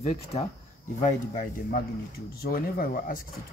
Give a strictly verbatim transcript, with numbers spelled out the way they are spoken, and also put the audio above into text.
Vector divided by the magnitude. So whenever you are asked to